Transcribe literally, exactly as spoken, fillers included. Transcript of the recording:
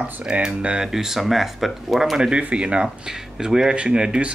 And uh, do some math. But what I'm gonna do for you now is we're actually gonna do